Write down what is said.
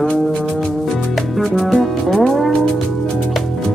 (no speech)